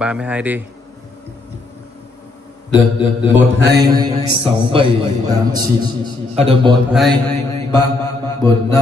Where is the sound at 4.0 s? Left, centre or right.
Centre.